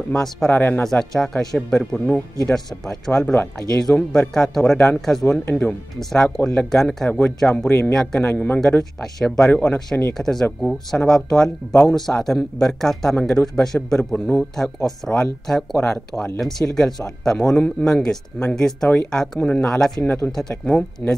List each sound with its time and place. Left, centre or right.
0.1 s speech: centre
0.5 s a man's voice: left
0.8 s speech: centre
5.4 s a man's voice: left
5.7 s speech: centre
7.1 s a man's voice: left
7.3 s speech: centre
7.6 s a man's voice: left
7.9 s speech: centre
8.2 s a man's voice: centre
8.5 s speech: centre